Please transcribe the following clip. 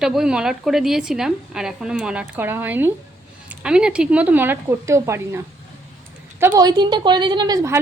একটা বই মলাট করে দিয়েছিলাম, আর এখনও মলাট করা হয়নি। আমি না ঠিকমতো মলাট করতেও পারি না, তবে ওই তিনটে করে দিয়েছিলাম, বেশ ভালো।